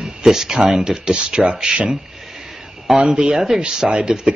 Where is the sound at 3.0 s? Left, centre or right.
Right.